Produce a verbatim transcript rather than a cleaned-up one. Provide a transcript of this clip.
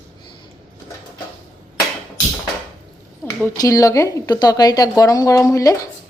লুচির লগে একটু তরকারিটা গরম গরম হইলে।